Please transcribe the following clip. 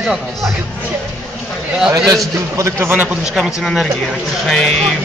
Do nas. Ale to jest podyktowane podwyżkami cen energii elektrycznej.